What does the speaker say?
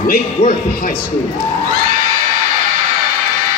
Lake Worth High School.